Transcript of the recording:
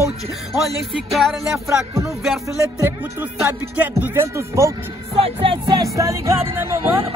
Olha esse cara, ele é fraco no verso, ele é treco, tu sabe que é 200 volts. 777, tá ligado, né, meu mano?